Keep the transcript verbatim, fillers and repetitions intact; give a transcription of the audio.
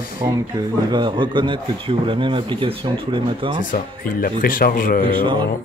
Apprendre que, il va reconnaître que tu ouvres la même application tous les matins. C'est ça. Et il la précharge Et donc, il la précharge. en,